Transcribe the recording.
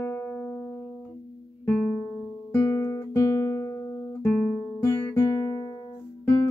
(no speech)